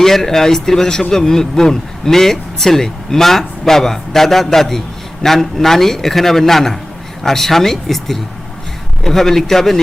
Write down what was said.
স্ত্রীবাচক শব্দ বোন, মেয়ে, ছেলে, মা, বাবা, দাদা, দাদি, নানি, এখানে হবে নানা, আর স্বামী, স্ত্রী। এভাবে লিখতে হবে।